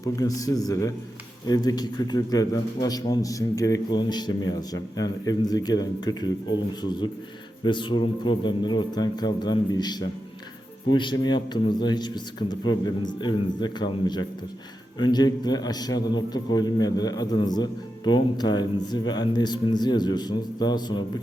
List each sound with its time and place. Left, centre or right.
0.2 s a man's voice: centre
7.6 s a man's voice: centre